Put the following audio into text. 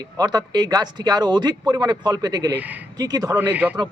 অর্থাৎ এই গাছ থেকে আরও অধিক পরিমাণে ফল পেতে গেলে কি কি ধরনের যত্ন।